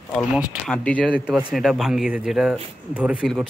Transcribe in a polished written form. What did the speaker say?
Almost হাড্ডি যেটা দেখতে পাচ্ছেন এটা ভাঙিয়েছে, যেটা ধরে ফিল করছি।